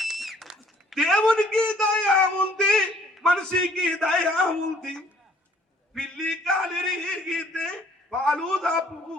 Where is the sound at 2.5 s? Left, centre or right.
Centre.